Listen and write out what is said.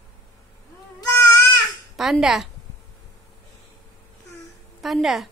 Panda. Panda.